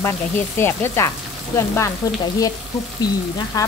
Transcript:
บ้านก็เฮ็ดแซ่บเด้อจ้ะ เพื่อนบ้านเพิ่นก็เฮ็ดทุกปีนะคะ